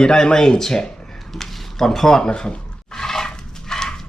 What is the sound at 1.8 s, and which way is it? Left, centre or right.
Speech, centre.